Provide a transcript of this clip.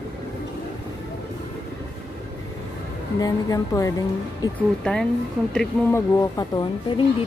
Ang dami kang pwedeng ikutan. Kung trip mo mag-walkathon, pwedeng dito.